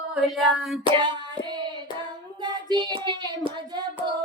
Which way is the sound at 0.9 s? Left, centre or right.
Centre.